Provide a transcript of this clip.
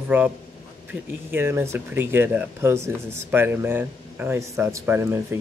Overall, you can get him as a pretty good poses as Spider-Man. I always thought Spider-Man figures.